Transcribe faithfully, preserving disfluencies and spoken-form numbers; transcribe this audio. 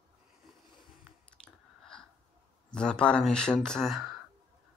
Za parę miesięcy.